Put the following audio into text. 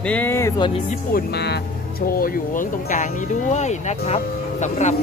นี่สวนหินญี่ปุ่นมาโชว์อยู่เวิ้งตรงกลางนี้ด้วยนะครับสำหรับ